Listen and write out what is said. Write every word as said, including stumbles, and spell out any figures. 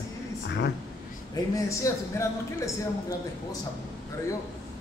Sí, sí. Ajá. Ahí me decía, mira, no es que le hiciéramos grandes cosas, pero yo...